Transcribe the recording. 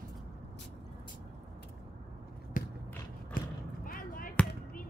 My life has been.